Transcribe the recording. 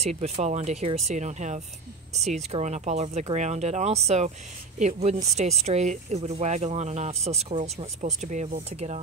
Seed would fall onto here so you don't have seeds growing up all over the ground. And also, it wouldn't stay straight. It would waggle on and off, so squirrels weren't supposed to be able to get on.